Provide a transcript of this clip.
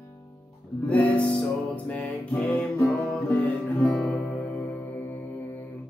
This old man came rolling home.